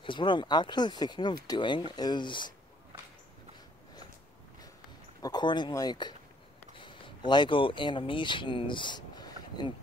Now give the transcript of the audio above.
Because what I'm actually thinking of doing is recording, like, Lego animations in